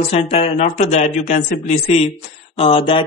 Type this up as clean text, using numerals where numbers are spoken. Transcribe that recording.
Center, and after that you can simply see that.